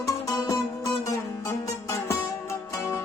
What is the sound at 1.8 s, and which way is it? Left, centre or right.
Music, left.